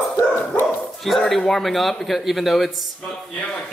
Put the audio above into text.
She's already warming up because even though it's